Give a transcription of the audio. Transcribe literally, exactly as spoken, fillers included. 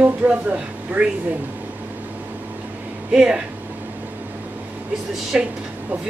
Your brother breathing. Here is the shape of